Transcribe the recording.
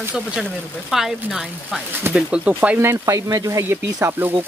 595 रुपये, 595। बिल्कुल, तो 595 में जो है ये पीस आप लोगों।